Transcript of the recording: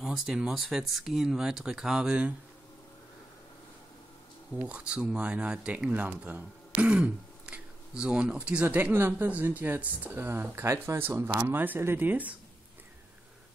Aus den MOSFETs gehen weitere Kabel hoch zu meiner Deckenlampe. So, und auf dieser Deckenlampe sind jetzt kaltweiße und warmweiße LEDs.